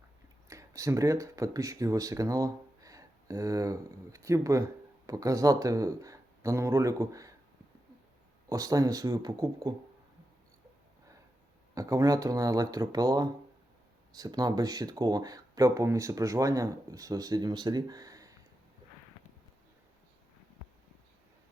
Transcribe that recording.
Всім привіт, подписчики і гості каналу. Хотів би показати в даному ролику останню свою покупку. Акумуляторна електропила, цепна безщіткова. Купляв по місцю проживання в сусідньому селі.